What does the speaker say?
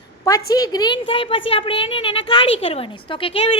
પછી ગ્રીન થાય પછી આપણે એને ને એને કાળી કરવાની છે. તો કે કેવી?